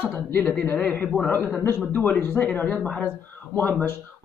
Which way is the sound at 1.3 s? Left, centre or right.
Left.